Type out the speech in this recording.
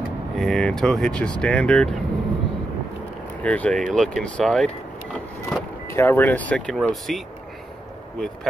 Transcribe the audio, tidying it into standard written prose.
And tow hitch is standard. Here's a look inside. Cavernous second row seat with